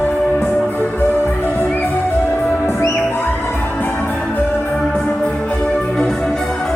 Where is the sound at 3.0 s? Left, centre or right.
Left.